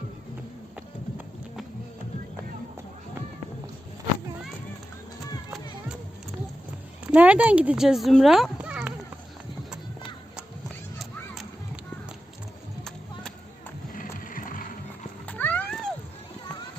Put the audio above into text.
Nereden gideceğiz Zümra?